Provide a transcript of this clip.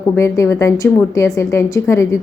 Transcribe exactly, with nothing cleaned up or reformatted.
कुबेर देवतांची मूर्ती असेल त्यांची खरेदी.